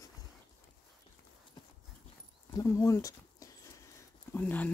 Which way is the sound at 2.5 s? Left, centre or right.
Centre.